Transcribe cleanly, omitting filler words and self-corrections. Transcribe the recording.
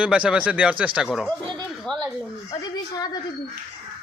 বেছে বেছে দেওয়ার চেষ্টা করো। ওগুলো ডিম ধোয়া লাগলো না। ওটি দিস, হাত ওটি দিস.